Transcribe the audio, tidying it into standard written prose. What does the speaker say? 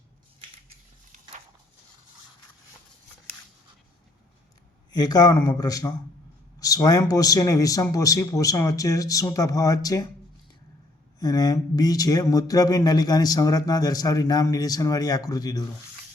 51મો પ્રશ્ન, સ્વયંપોષી અને વિષમપોષી પોષણ વચ્ચે શું તફાવત છે? અને બી છે, મૂત્રપિંડ નલિકાની સંરચના દર્શાવતી નામ નિર્દેશનવાળી આકૃતિ દોરો.